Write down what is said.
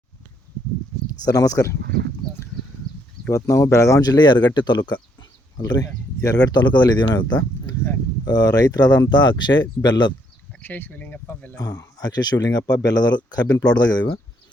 Sir ನಮಸ್ಕಾರ. ಇವತ್ತು ನಾವು ಬೆಳಗಾವಿ ಜಿಲ್ಲೆ ಯರಗಟ್ಟಿ ತಾಲೂಕು ಅಲ್ರಿ, ಯರಗಟ್ಟಿ ತಾಲೂಕದಲ್ಲಿ ಇದೀವಿ ನಾವು ಇವತ್ತು. ರೈತರಾದಂಥ ಅಕ್ಷಯ್ ಬೆಲ್ಲದ್. ಅಕ್ಷಯ್ ಶಿವಲಿಂಗಪ್ಪ ಬೆಲ್ಲ. ಹಾಂ, ಅಕ್ಷಯ್ ಶಿವಲಿಂಗಪ್ಪ ಬೆಲ್ಲದವರು ಕಬ್ಬಿನ ಪ್ಲಾಟ್ದಾಗ ಇದೀವಿ.